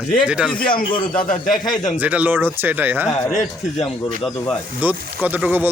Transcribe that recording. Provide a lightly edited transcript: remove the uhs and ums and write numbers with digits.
Red Friesian গরু দাদা, দেখাই দেন। যেটা লোড হচ্ছে এটাই, হ্যাঁ? হ্যাঁ, রেড ফ্রিজিয়ান গরু দাদু ভাই। দুধ কতটুকু?